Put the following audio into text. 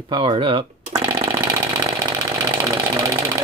Power it up. That's how much noise it